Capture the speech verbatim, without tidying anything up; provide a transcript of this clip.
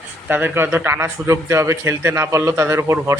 তাদেরকে হয়তো টানা সুযোগ দেওয়া হবে, খেলতে না পারলেও তাদের উপর ভরসা।